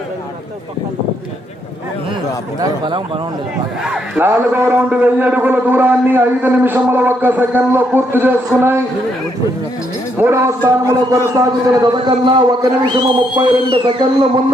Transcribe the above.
బలం బలం ఉండేది బాగా. నాలుగవ రౌండ్ 1000 అడుగుల దూరాన్ని 5 నిమిషముల 1 సెకండ్లో పూర్తి చేసుకున్నాయి. మూడవ స్థానంలో కొనసాగుతున్న జత కన్నా 1 నిమిషము 32 సెకండ్లు ముందు.